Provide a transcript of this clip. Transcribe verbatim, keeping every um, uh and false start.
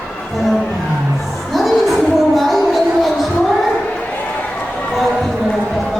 Gatas. Nominees niyo po ba? Yung inyong ensure? Konti na lang.